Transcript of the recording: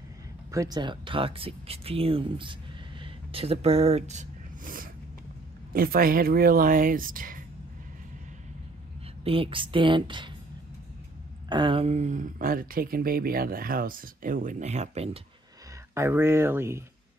Puts out toxic fumes to the birds. If I had realized the extent, I'd have taken baby out of the house. It wouldn't have happened. I really